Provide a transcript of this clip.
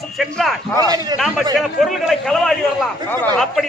சென்றால் நாம சில பொருள்களை களவாடி வரலாம். அப்படி.